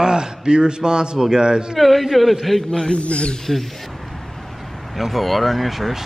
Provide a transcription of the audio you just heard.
Be responsible, guys. I got to take my medicine. You don't put water on yours first?